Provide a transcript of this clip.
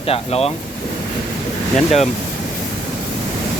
จะร้อง เหมือนเดิม